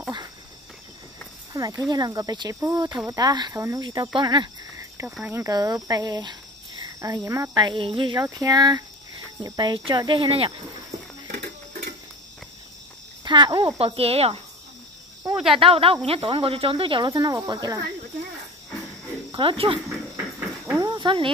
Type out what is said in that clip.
Không phải thế lần gọi bị chế bù thầu ta thầu nó chỉ tao bông nè cho khỏi những cái bài gì mà bài như rau thia nhiều bài cho đây thế này nhở thà ô bỏ kế rồi ô chả tao tao cũng nhớ tổ ngồi cho tôi chào nó nó bỏ kế là khó chưa ô sao.